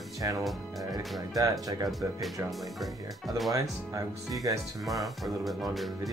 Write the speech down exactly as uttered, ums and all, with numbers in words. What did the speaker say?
The channel, uh, anything like that, check out the Patreon link right here. Otherwise, I will see you guys tomorrow for a little bit longer of a video.